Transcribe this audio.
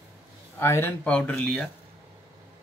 Iron powder लिया।